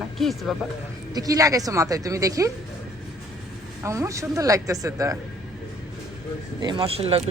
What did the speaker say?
কি হয়েছে বাবা, এটা কি লাগাইছো মাথায় তুমি? দেখি, আমার সুন্দর লাগতেছে। তা এই মশলাগুলো।